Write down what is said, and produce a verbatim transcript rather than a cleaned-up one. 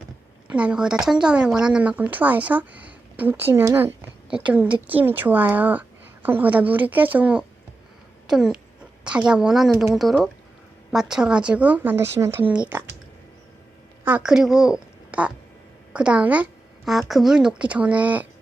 그 다음에 거기다 천점을 원하는 만큼 투하해서 뭉치면은 좀 느낌이 좋아요. 그럼 거기다 물이 계속 좀 자기가 원하는 농도로 맞춰가지고 만드시면 됩니다. 아, 그리고 그 다음에 아, 그 물 녹기 전에.